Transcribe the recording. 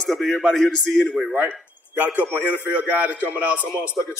Stuff that everybody here to see anyway, right? Got a couple of NFL guys that coming out. Some of them stuck in.